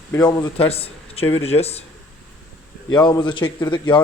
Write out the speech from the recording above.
Bloğumuzu ters çevireceğiz. Yağımızı çektirdik. Yağ